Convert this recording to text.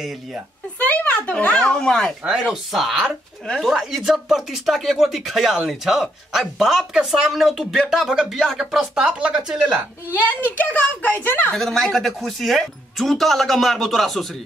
लिया। सही बात हो ना। ओ my. आइ रौ सार, तोरा इज्जत प्रतिष्ठा के एको अथी ख्याल नहीं छ। आइ बाप के सामने में तू बेटा भग बियाह के प्रस्ताव लगा चलेला। ये निके गप कहै छै ना। देखो तो माय कते खुशी है। जूता लगा मारबो तोरा ससुरी।